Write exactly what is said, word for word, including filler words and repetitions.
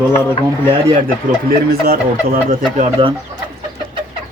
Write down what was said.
Buralarda komple her yerde profillerimiz var. Ortalarda tekrardan.